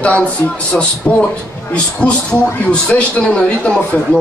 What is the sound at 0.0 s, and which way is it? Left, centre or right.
A man's voice, centre.